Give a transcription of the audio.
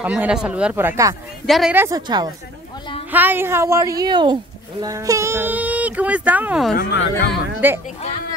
Vamos a ir a saludar por acá. Ya regreso, chavos. Hola. Hi, how are you? Hola. Hey, ¿cómo estamos? Cama, cama.